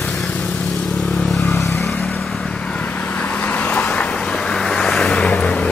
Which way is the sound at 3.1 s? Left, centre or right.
Left.